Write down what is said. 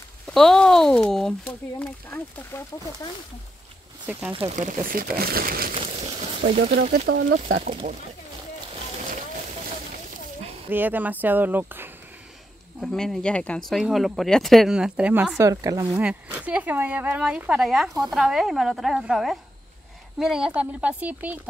¡Oh! Porque yo me canso, este cuerpo se cansa. Se cansa el cuerpecito. Pues yo creo que todos los saco, porque es demasiado loca. Pues miren, ya se cansó y solo podría traer unas 3 mazorcas la mujer. Sí, es que me llevé el maíz para allá otra vez y me lo traje otra vez. Miren, esta milpa sí pica.